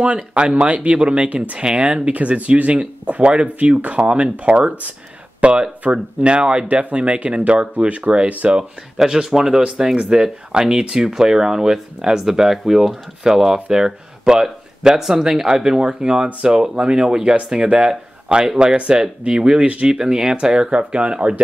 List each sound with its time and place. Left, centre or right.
0.0 s speech: right
8.9 s speech: centre
9.9 s speech: right
19.9 s speech: centre